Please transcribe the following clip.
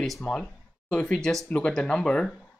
Small. So if we just look at the number,